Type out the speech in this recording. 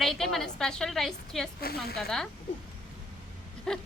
అయితే మనం special rice చేసుకుంటున్నాం కదా.